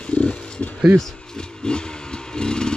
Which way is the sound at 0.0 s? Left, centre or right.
Left.